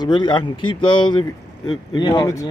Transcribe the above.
Really, I can keep those if you want me to.